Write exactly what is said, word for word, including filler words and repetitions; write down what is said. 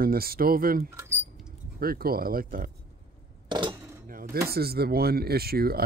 Turn this stove in. Very cool, I like that. Now this is the one issue I